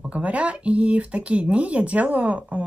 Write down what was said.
Говоря, и в такие дни я делаю